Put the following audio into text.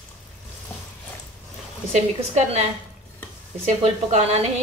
इसे मिक्स करना है, इसे फुल पकाना नहीं।